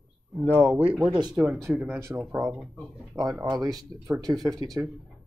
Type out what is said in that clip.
No, we're just doing two-dimensional problem, Okay. On at least for 252.